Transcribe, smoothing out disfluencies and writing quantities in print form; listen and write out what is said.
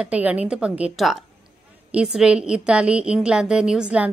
சட்டை அணிந்து பங்கேற்றார். Israel, Italy, England, New Zealand.